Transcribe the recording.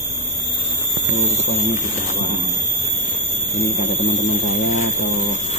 Oh, kepalanya di bawah. Ini kata teman-teman saya atau.